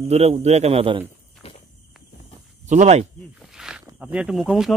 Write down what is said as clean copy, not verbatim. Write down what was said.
দূরে দূরে ক্যামেরা ধরেন। সুল্লা ভাই, আপনি একটু মুখোমুখি।